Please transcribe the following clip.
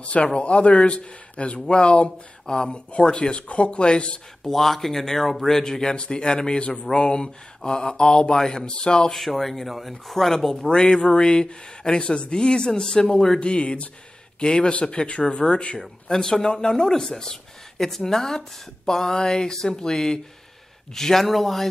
Several others as well. Hortius Cocles blocking a narrow bridge against the enemies of Rome all by himself, showing, you know, incredible bravery. And he says, these and similar deeds gave us a picture of virtue. And so now notice this. It's not by simply generalizing.